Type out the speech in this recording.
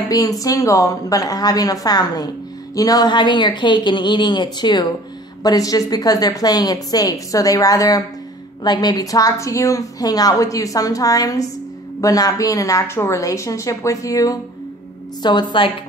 Being single, but having a family. You know, having your cake and eating it too. But it's just because they're playing it safe. So they rather like maybe talk to you, hang out with you sometimes, but not be in an actual relationship with you. So it's like